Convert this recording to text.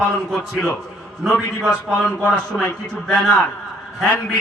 পালন করছিল। নবী দিবস পালন করার সময় কিছু ব্যানার, হ্যান্ডবিল।